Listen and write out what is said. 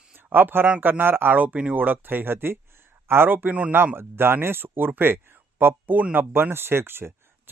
અપહરણ કરનાર આરોપીની ઓળખ થઈ હતી. આરોપીનું નામ દાનિશ ઉર્ફે પપ્પુ નબ્બન શેખ છે.